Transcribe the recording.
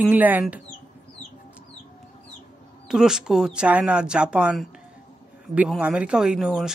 England, তুরস্ক, China, Japan এবং আমেরিকাও এই।